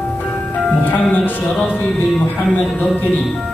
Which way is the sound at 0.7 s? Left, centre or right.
Left.